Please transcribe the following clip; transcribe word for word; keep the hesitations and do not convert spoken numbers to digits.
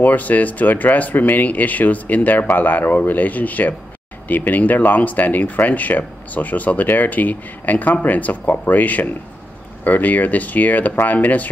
Forces to address remaining issues in their bilateral relationship, deepening their long-standing friendship, social solidarity, and comprehensive cooperation. Earlier this year, the Prime Minister